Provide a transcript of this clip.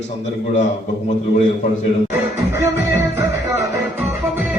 అందరికి కూడా బహుమతులు కూడా ఏర్పాటు చేయడం. పుణ్యమే జరగాలే, పాపమే.